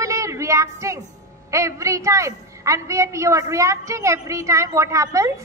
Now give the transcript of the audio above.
Reacting every time. And when you are reacting every time, what happens?